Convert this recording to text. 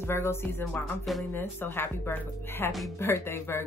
Virgo season while I'm feeling this, so happy birthday, Virgo.